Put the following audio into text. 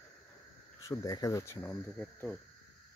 অবশ্য দেখা যাচ্ছে না, অন্ধকার তো।